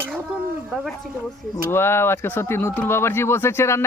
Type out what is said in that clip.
নতুন বাবুর্চিকে বসিয়েছি। ওয়াও, আজকে সত্যি নতুন বাবুর্চি বসেছে রান্না।